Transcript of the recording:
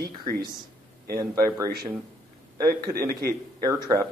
Decrease in vibration, it could indicate air trapping.